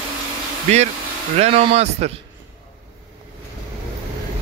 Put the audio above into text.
Bir Renault Master.